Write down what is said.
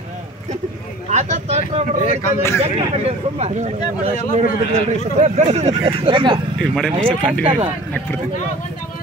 ಈಗ ಮಳೆ ಕಂಟಿನ್ಯೂ ಹಾಕ್ಬಿಡ್ತೀನಿ.